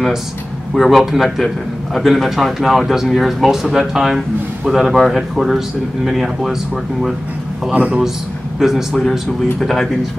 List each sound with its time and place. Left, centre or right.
0.7 s speech: centre
7.7 s a man's voice: right
8.5 s speech: centre